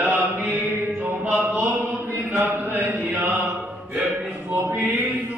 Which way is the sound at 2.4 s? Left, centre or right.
Right.